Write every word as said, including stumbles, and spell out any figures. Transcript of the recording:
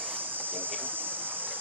Tìm kiếm.